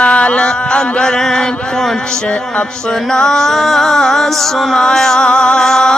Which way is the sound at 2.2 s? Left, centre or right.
Centre.